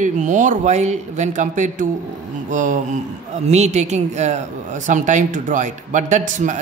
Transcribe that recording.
More while when compared to me taking some time to draw it, but that's